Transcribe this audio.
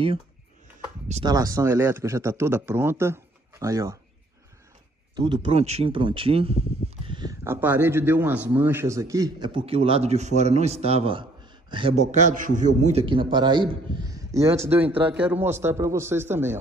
Instalação elétrica já tá toda pronta. Aí, ó. Tudo prontinho, prontinho. A parede deu umas manchas aqui, é porque o lado de fora não estava rebocado, choveu muito aqui na Paraíba. E antes de eu entrar, quero mostrar para vocês também, ó.